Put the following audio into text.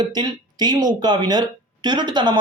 திமுகவினர் திருட்டுத்தனமாக.